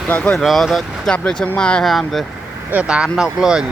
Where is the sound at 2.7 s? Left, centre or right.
Centre.